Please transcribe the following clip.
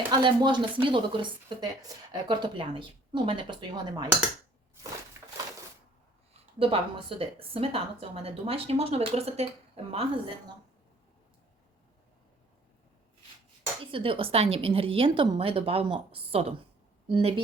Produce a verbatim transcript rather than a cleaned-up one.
Але можна сміло використати картопляний. Ну, у мене просто його немає. Добавимо сюди сметану, це у мене домашнє, можна використати магазинну. І сюди останнім інгредієнтом ми додамо соду. Не